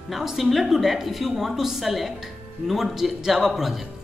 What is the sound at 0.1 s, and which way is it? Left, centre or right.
A woman's voice, centre.